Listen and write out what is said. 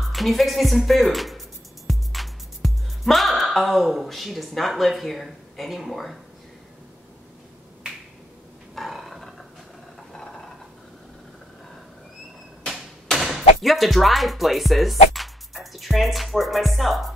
Can you fix me some food? Mom! Oh, she does not live here anymore. You have to drive places. I have to transport myself.